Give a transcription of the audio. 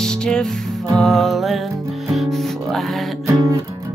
To falling flat.